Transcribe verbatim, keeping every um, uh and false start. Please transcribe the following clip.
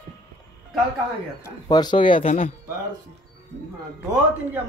कल कहाँ गया था? परसों गया था ना। परसों, हाँ, दो दिन गया।